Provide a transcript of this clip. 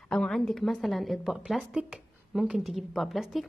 أو عندك مثلا اطباق بلاستيك، ممكن تجيبي اطباق بلاستيك.